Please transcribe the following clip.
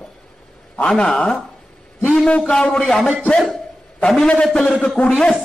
ஆனா திமுகவுடைய அமைச்சர் தமிழகத்தில் இருக்கக்கூடிய